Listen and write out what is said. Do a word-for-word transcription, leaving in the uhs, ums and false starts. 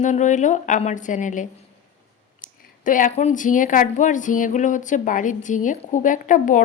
রইল আমার চ্যানেলে। তো এখন ঝিঙে কাটবো, আর ঝিঙেগুলো হচ্ছে বাড়ির ঝিঙে, খুব একটা বড়।